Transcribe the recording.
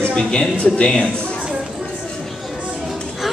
Begin to dance.